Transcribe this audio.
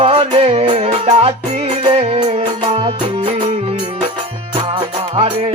করে ডাকি রে মাঝি আমারে।